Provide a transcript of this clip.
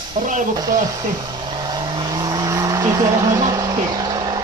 Raivokkaasti. Isoraha Matti.